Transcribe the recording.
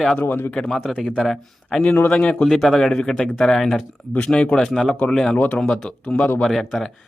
ಆದರೂ ಒಂದು ವಿಕೆಟ್ ಮಾತ್ರ ತೆಗಿತಾರೆ. ಆ್ಯಂಡ್ ಇನ್ನು ಉಳಿದಂಗೆ ಕುಲ್ದೀಪ್ ಯಾದವ್ 2 ವಿಕೆಟ್ ತೆಗಿತಾರೆ. ಆ್ಯಂಡ್ ಬಿಷ್ಣೋಯ್ ಕೂಡ ಅಷ್ಟು 4 ಓವರಲ್ಲಿ 49, ತುಂಬ ದುಬಾರಿ ಆಗ್ತಾರೆ.